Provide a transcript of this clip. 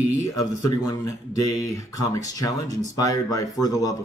Of the 31-Day Comics Challenge, inspired by For the Love of